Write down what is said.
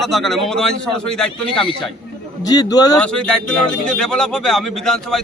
দরকার নেই, মমতা ব্যানার্জি সরাসরি দায়িত্ব নিক, আমি চাই। জি, 2000 সরাসরি দায়িত্ব নিলে কিছু ডেভেলপ হবে। আমি বিধানসভায়।